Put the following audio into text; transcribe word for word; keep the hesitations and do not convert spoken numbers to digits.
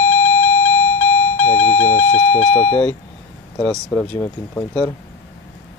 Jak widzimy, wszystko jest ok. Teraz sprawdzimy pinpointer.